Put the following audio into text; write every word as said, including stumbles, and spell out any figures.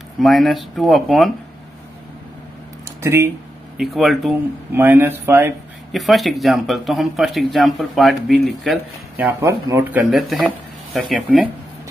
minus two upon three equal to minus five. ये first example, तो हम first example part B लिखकर यहाँ पर नोट कर लेते हैं ताकि अपने।